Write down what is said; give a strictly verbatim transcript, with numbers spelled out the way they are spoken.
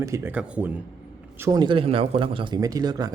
ไม่ผิดไว้กับคุณ ช่วงนี้ก็เลยทำนายว่าคนรักของชาวราศีเมษที่เลิกรา